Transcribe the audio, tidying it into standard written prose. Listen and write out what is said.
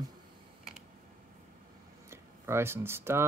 Bryson Stott.